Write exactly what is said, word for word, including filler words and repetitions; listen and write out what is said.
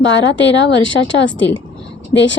बारा तेरा वर्षाच्या असतील. देशा.